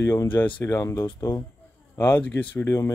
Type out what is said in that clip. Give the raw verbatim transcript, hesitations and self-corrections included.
ओम जय श्री राम दोस्तों, आज की इस वीडियो में।